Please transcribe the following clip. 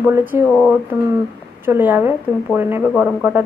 বলেছি ও তুমি চলে যাবে, তুমি পরে নেবে গরম কটা।